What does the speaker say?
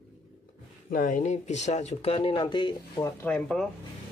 Nah, ini bisa juga nih nanti buat rempel.